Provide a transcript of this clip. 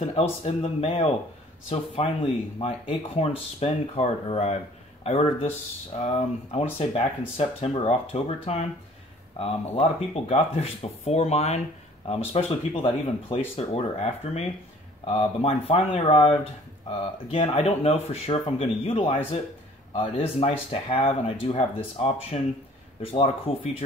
Else in the mail. So finally, my Acorn Spend card arrived. I ordered this, I want to say back in September or October time. A lot of people got theirs before mine, especially people that even placed their order after me. But mine finally arrived. Again, I don't know for sure if I'm going to utilize it. It is nice to have, and I do have this option. There's a lot of cool features.